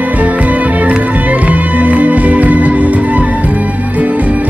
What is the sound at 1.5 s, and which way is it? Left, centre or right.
Music, right.